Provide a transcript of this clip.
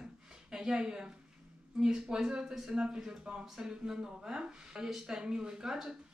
Я ее не использовала, то есть она придет вам абсолютно новая. Я считаю, милый гаджет.